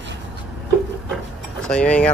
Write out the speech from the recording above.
So you ain't got.